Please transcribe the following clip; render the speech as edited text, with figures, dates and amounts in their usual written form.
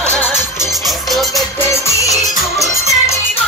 Esto que te digo, te digo.